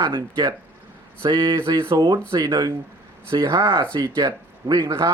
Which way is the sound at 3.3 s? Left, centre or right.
Right.